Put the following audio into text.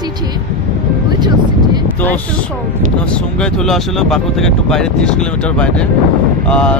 City, little city. তো সুমগাইত হলো আসলে বাকু থেকে একটু বাইরে, 30 কিলোমিটার বাইরে। আর